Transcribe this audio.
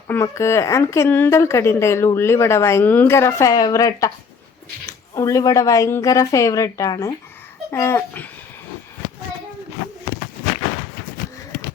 എനിക്ക് എന്തെല്ലാം കടി ഉണ്ടെങ്കിലും ഉള്ളിവട ഭയങ്കര ഫേവറേറ്റാണ്. ഉള്ളിവട ഭയങ്കര ഫേവറേറ്റാണ്.